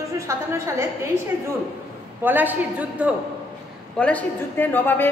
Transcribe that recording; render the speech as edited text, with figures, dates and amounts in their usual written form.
1757 সালে 23শে জুন পলাশির যুদ্ধে নবাবের